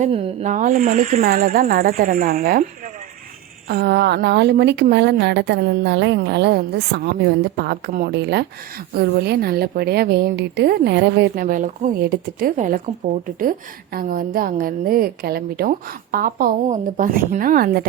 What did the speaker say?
4 மணிக்கு மேலே தான் நட திறந்தாங்க. 4 மணிக்கு மேலே நட திறந்ததுனால எங்களால் வந்து சாமி வந்து பார்க்க முடியல. ஒரு வழியாக நல்லபடியாக வேண்டிட்டு நிறைவேறின விளக்கும் எடுத்துட்டு விளக்கும் போட்டுட்டு நாங்கள் வந்து அங்கேருந்து கிளம்பிட்டோம். பாப்பாவும் வந்து பார்த்திங்கன்னா அந்த.